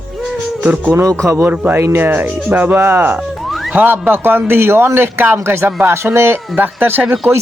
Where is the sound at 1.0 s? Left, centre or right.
Right.